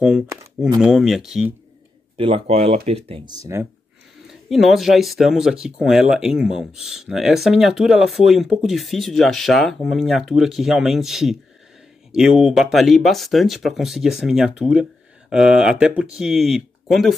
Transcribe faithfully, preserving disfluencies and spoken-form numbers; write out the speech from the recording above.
Com o nome aqui pela qual ela pertence, né? E nós já estamos aqui com ela em mãos, né? Essa miniatura ela foi um pouco difícil de achar, uma miniatura que realmente eu batalhei bastante para conseguir essa miniatura, uh, até porque quando eu